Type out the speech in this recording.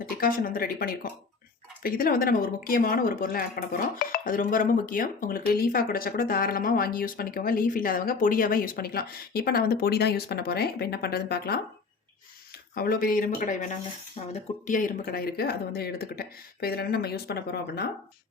Decoction வந்து ready பண்ணியிருக்கோம். இப்போ இதில் வந்து நம்ம ஒரு முக்கியமான ஒரு பொருளை ஆட் பண்ண போகிறோம். அது ரொம்ப ரொம்ப முக்கியம். உங்களுக்கு லீஃபாக கிடச்சா கூட தாராளமாக வாங்கி யூஸ் பண்ணிக்கோங்க. லீஃப் இல்லாதவங்க பொடியாகவே யூஸ் பண்ணிக்கலாம். இப்போ நான் வந்து பொடி தான் யூஸ் பண்ண போகிறேன். இப்போ என்ன பண்ணுறதுன்னு பார்க்கலாம். அவ்வளோ பெரிய இரும்பு கடாய் வேணாங்க, நான் வந்து குட்டியாக இரும்பு கடாய் இருக்குது, அது வந்து எடுத்துக்கிட்டேன். இப்போ இதில் என்ன நம்ம யூஸ் பண்ண போகிறோம் அப்படின்னா,